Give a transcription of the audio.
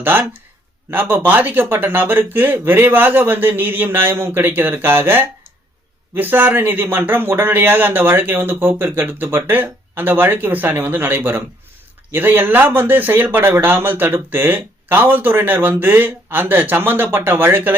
தான் நம்ம பாதிக்கப்பட்ட நபருக்கு விரைவாக வந்து நீதியும் நியாயமும் கிடைக்கிறதற்காக விசாரணை நீதிமன்றம் உடனடியாக அந்த வழக்கை வந்து கோப்பிற்கு எடுத்துப்பட்டு அந்த வழக்கு விசாரணை வந்து நடைபெறும். இதையெல்லாம் வந்து செயல்பட விடாமல் தடுத்து காவல்துறையினர் வந்து அந்த சம்பந்தப்பட்ட வழக்கில்.